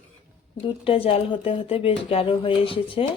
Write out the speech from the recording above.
দুধটা জাল হতে হতে বেশ গাঢ় হয়ে এসেছে।